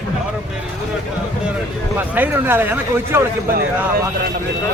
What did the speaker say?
Side ఉండాలి, వెనక వచ్చే వాళ్ళకి ఇబ్బంది కదా.